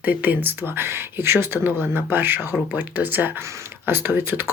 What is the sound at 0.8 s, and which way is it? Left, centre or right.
Speech, right.